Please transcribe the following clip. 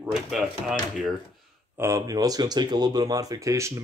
Right back on here. You know, it's going to take a little bit of modification to